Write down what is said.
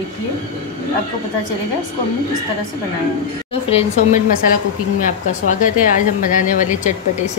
देखिए, आपको पता चलेगा इसको हमने किस तरह से बनाया है। तो फ्रेंड्स, होममेड मसाला कुकिंग में आपका स्वागत है। आज हम बनाने वाले चटपटे से।